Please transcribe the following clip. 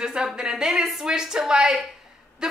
Or something, and then it switched to like the